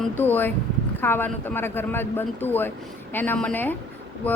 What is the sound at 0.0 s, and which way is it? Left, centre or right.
A woman's voice, centre.